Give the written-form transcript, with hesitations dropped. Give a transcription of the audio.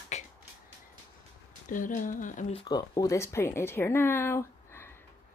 And we've got all this painted here now.